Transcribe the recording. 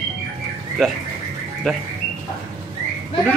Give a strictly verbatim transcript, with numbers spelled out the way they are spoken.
Dah, dah. Udah.